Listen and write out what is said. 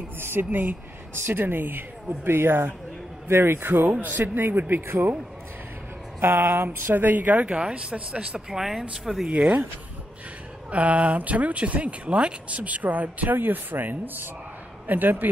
Sydney would be very cool. Sydney would be cool. So there you go, guys. That's the plans for the year. Tell me what you think. Like, subscribe, tell your friends, and don't be